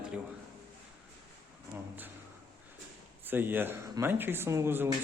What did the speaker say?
От. Це є менший санвузол.